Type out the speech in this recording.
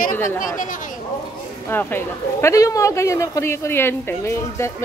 Ito na lahat. Dala kayo. Okay lang. Pero yung mga ganyan na kuryente, may